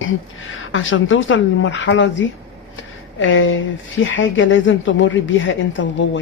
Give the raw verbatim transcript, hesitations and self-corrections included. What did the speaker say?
عشان توصل للمرحلة دي آه، في حاجة لازم تمر بيها انت وهو.